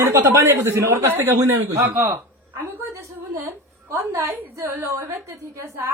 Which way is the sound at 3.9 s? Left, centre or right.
Right.